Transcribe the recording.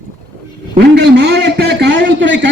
உங்கள் மாவட்ட காவல்துறை.